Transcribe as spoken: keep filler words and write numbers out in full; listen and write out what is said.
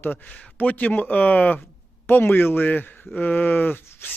Потім е, помили е, всі.